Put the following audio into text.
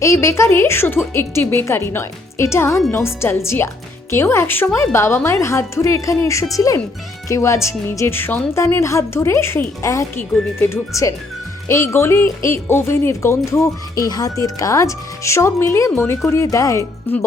এই বেকারি শুধু একটি বেকারি নয়, এটা নস্টালজিয়া। কেউ একসময় বাবা মায়ের হাত ধরে এখানে এসেছিলেন, কেউ আজ নিজের সন্তানের হাত ধরে সেই একই গলিতে ঢুকছেন। এই গলি, এই ওভেনের গন্ধ, এই হাতের কাজ সব মিলিয়ে মনে করিয়ে দেয়।